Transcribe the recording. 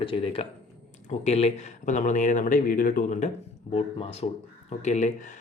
ചെയ്തേക്കാം. ഓക്കെ അല്ലേ? അപ്പോൾ നമ്മൾ നേരെ നമ്മുടെ വീഡിയോയിലോട്ട് പോകുന്നുണ്ട്. BODMAS rule. Okay അല്ലേ?